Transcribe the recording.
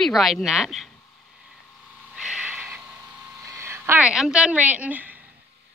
Be riding that. All right, I'm done ranting.